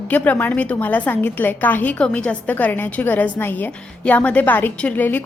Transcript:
योग्य प्रमाण मी तुम्हाला सांगितलंय, काही कमी जास्त करण्याची गरज नाहीये. यामध्ये बारीक चिरलेली